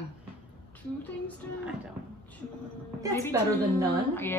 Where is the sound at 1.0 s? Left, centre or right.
Centre.